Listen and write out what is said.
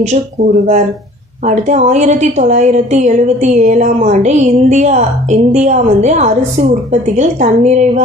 என்று கூறுவர். அடுத்து 1977ஆம் ஆண்டு இந்தியா வந்து அரிசி உற்பத்தியில் தன்னிறைவு.